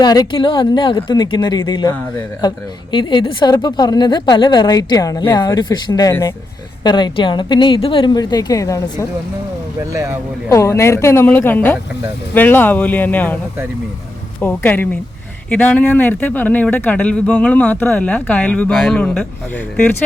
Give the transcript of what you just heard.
അര കിലോ അതിന്റെ അകത്ത് നിൽക്കുന്ന രീതിയിൽ. അതെ, അത്രേ ഉള്ളൂ. ഇത് സാർ ഇപ്പൊ പറഞ്ഞത് പല വെറൈറ്റി ആണല്ലേ? ആ ഒരു ഫിഷിന്റെ തന്നെ വെറൈറ്റി ആണ്. പിന്നെ ഇത് വരുമ്പോഴത്തേക്കും ഏതാണ് സാർ? ഇത് വന്ന് വെള്ള ആവോലിയാണ്. ഓ, നേരത്തെ നമ്മൾ കണ്ട വെള്ള ആവോലി തന്നെയാണ്. കരിമീനാണ്. ഓ, കരിമീൻ. ഇതാണ് ഞാൻ നേരത്തെ പറഞ്ഞ, ഇവിടെ കടൽ വിഭവങ്ങൾ മാത്രമല്ല കായൽ വിഭവങ്ങളുണ്ട്. തീർച്ചയായും.